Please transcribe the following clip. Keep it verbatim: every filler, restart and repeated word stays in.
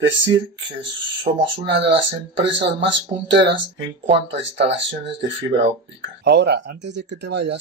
Decir que somos una de las empresas más punteras en cuanto a instalaciones de fibra óptica. Ahora, antes de que te vayas,